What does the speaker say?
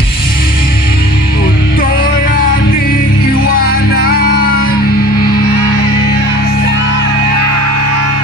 Mundo'y ating iwanan.